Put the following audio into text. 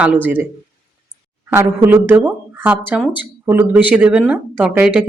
কালো জিরে। আর হলুদ দেবো হাফ চামচ। হলুদ বেশি দেবেন না, তরকারিটা।